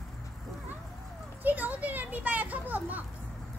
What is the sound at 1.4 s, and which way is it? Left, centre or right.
Children playing, right.